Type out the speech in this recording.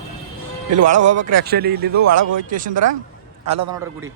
ಇಲ್ಲಿ ಒಳಗೆ ಹೋಗ್ಬೇಕ್ರಿ ಆ್ಯಕ್ಚುಲಿ. ಇಲ್ಲಿದು ಒಳಗೆ ಹೋಗಿ ಕೇಸಿಂದ್ರ ಅಲ್ಲದ ನೋಡ್ರಿ ಗುಡಿ.